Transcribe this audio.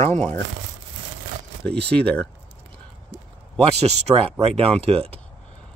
Brown wire that you see there. Watch this strap right down to it.